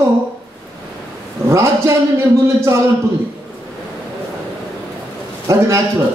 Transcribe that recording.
రాజ్యాన్ని నిర్మూలించాలంటుంది, అది న్యాచురల్.